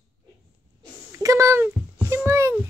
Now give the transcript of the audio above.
Come on, come on.